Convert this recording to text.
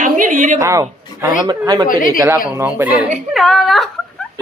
พี่หลีเดี๋ยว เอาให้มันเป็นเอกลักษณ์ของน้องไปเลย เดี๋ยว